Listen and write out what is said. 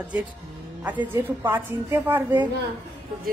আজকে জেঠু পা চিনতে পারবে।